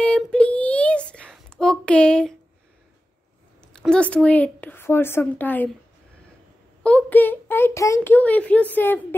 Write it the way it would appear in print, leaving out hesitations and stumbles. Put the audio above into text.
Please. Okay. Just wait for some time. Okay, I thank you if you save.